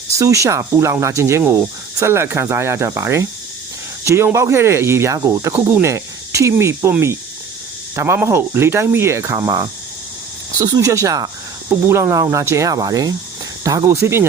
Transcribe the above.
စူးရှပူလောင်နာကျင်ခြင်းကိုဆက်လက်ခံစားရတတ်ပါတယ်။ရေယုံပေါက်ခဲ့တဲ့အရေပြားကိုတစ်ခုခုနဲ့ထိမိပွတ်မိဒါမှမဟုတ်လေတိုက်မိတဲ့အခါမှာဆူဆူရှရှပူပူလောင်လောင်နာကျင်ရပါတယ်။ဒါကိုဆေးပညာ